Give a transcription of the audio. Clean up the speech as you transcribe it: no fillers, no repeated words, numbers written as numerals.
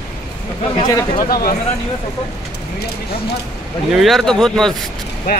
New year तो बहुत मस्त।